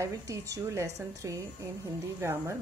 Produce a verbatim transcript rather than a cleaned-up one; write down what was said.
I will teach you lesson three in Hindi grammar.